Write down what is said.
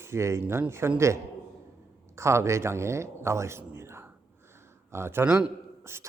있는 현대 카 매장에 나와 있습니다. 저는.